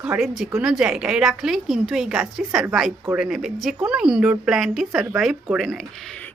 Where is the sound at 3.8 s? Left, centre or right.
Centre.